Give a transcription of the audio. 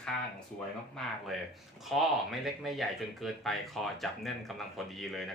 ข้างสวยมากๆเลย คอไม่เล็กไม่ใหญ่จนเกินไปคอจับแน่นกำลังพอดีเลยนะ